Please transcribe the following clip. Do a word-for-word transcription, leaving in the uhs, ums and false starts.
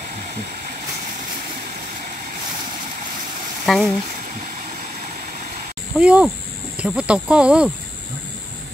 Tăng. Ôi ô, kiểu bắt tàu có.